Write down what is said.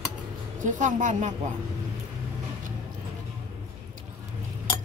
ซื้อข้างบ้านมากกว่า